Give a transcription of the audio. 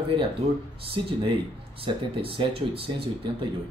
Vereador Sidney, 77888.